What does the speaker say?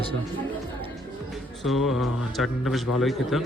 So চাটনিটা বেশ ভালোই খেতে।